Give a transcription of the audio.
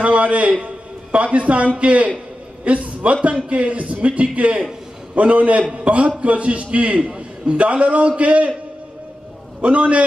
ہمارے پاکستان کے، اس وطن کے، اس مٹی کے، انہوں نے بہت کوشش کی، ڈالروں کے انہوں نے۔